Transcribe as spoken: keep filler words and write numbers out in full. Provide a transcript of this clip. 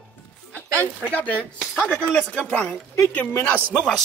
Hein, regarde, hein, quand quelqu'un laisse quelqu'un prendre, hein, il te menace. Me voici.